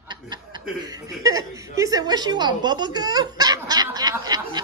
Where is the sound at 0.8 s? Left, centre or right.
Centre.